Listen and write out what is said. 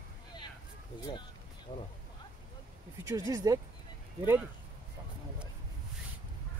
It's not. Or not? If you choose this deck, you ready? Fuck my life.